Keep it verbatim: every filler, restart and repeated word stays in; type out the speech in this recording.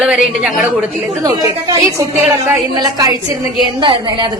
വരെ ഉണ്ട് ഞങ്ങളുടെ കൂട്ടത്തിൽ. ഇത് നോക്കി, ഈ കുട്ടികളൊക്കെ ഇന്നലെ കഴിച്ചിരുന്നെങ്കിൽ എന്തായിരുന്നു അതിനകത്ത്?